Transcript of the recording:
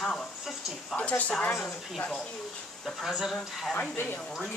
Now of 55,000 people. The president had been.